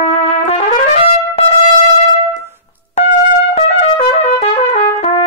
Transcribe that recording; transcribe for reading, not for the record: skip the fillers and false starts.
(no speech)